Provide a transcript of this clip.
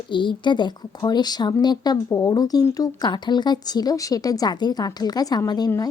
এইটা দেখো, ঘরের সামনে একটা বড় কিন্তু কাঁঠাল গাছ ছিল, সেটা যাদের কাঁঠাল গাছ, আমাদের নয়।